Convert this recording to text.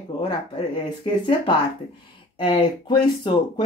Ecco, ora scherzi a parte, questo.